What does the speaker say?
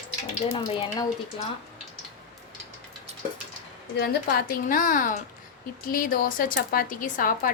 வந்து நம்ம எண்ணெய் ஊற்றிக்கலாம். இது வந்து பார்த்திங்கன்னா இட்லி, தோசை, சப்பாத்திக்கு சாப்பாடு.